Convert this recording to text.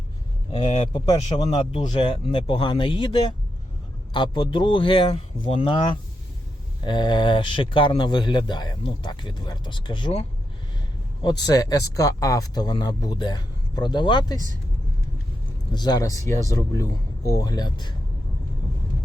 По-перше, вона дуже непогано їде, а по-друге, вона шикарно виглядає. Ну так, відверто скажу. Оце СК Авто вона буде продаватись. Зараз я зроблю огляд.